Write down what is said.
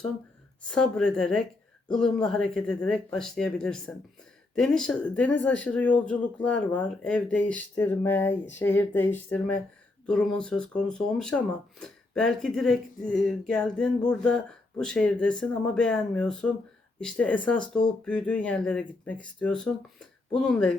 Sabrederek, ılımlı hareket ederek başlayabilirsin. Deniz aşırı yolculuklar var. Ev değiştirme, şehir değiştirme durumun söz konusu olmuş ama belki direkt geldin burada bu şehirdesin ama beğenmiyorsun. İşte esas doğup büyüdüğün yerlere gitmek istiyorsun. Bununla